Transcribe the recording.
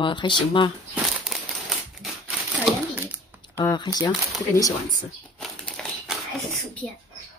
还行吧。小圆饼。还行，这个你喜欢吃。还是薯片。